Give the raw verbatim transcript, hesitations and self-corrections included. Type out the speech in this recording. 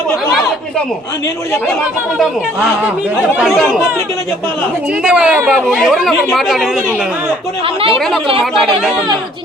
చెప్పింటాము. ఆ, నేను కూడా చెప్తా. మాకు చెప్పింటాము. పబ్లిక్ చెప్పాలా? ఉండవా బాబు, ఎవరైనా ఒకరు మాట్లాడండి అంటున్నాను. ఎవరైనా ఒకరు మాట్లాడండి అంటున్నాను.